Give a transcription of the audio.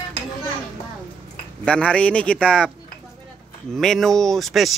Dan hari ini kita menu spesial.